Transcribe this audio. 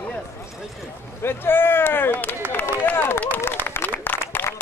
Richard! Yeah.